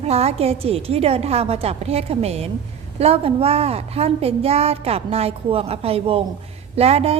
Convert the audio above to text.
พระเกจิที่เดินทางมาจากประเทศเขมร เล่ากันว่าท่านเป็นญาติกับนายควงอภัยวงศ์และได้